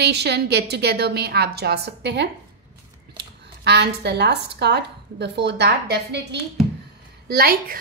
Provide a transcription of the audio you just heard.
Get together में आप जा सकते हैं। And the last card before that, definitely like.